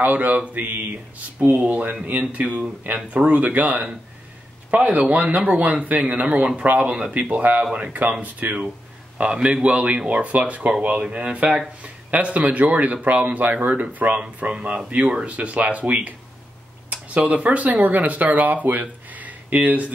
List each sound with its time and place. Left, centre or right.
0.0 s speech: right
9.2 s speech: right